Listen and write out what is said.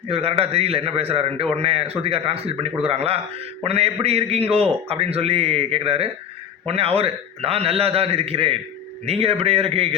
இவர் கரெக்டாக தெரியல என்ன பேசுகிறாருன்ட்டு. உடனே ஸ்ருதிகா டிரான்ஸ்லேட் பண்ணி கொடுக்குறாங்களா. உடனே எப்படி இருக்கீங்கோ அப்படின்னு சொல்லி கேட்குறாரு. உடனே அவர் நான் நல்லா தான் இருக்கிறேன், நீங்கள் எப்படி இருக்கீங்க?